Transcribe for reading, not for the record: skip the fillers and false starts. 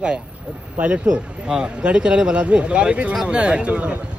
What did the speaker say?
आया। पायलट तो? हाँ। गाड़ी चलाने वाला आदमी? गाड़ी भी साथ में आया।